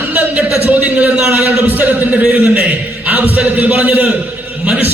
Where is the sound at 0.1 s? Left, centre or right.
Right.